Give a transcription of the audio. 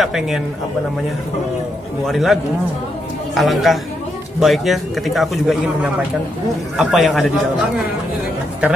Pengen apa namanya ngeluarin lagu, alangkah baiknya ketika aku juga ingin menyampaikan apa yang ada di dalam hati. Karena